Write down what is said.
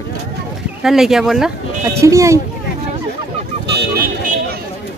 पहले क्या बोला, अच्छी नहीं आई?